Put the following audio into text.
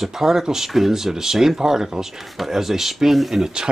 The particle spins, they're the same particles, but as they spin in a